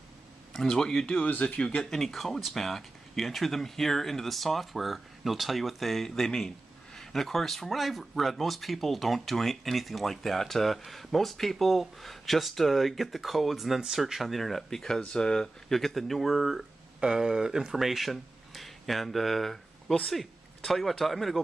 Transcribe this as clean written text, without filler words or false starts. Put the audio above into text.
And what you do is if you get any codes back, you enter them here into the software, and it'll tell you what they mean. And of course, from what I've read, most people don't do anything like that. Most people just get the codes and then search on the internet, because you'll get the newer information, and we'll see. Tell you what, I'm going to go